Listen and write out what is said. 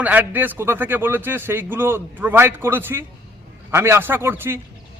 Address কোথা থেকে বলেছে সেইগুলো প্রোভাইড করেছি। আমি আশা করছি।